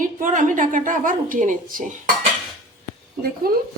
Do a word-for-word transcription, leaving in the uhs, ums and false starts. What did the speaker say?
Minute পর আমি ঢাকাটা আবার উঠিয়ে নিচ্ছি। দেখুন।